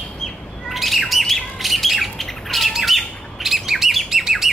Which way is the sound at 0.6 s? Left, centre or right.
Centre.